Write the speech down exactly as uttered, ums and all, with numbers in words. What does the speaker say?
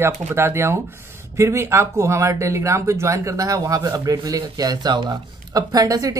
आपको बता दिया हूँ। फिर भी आपको हमारे टेलीग्राम पे ज्वाइन करना है, वहां पे अपडेट मिलेगा क्या ऐसा होगा। अब फैंटेसी।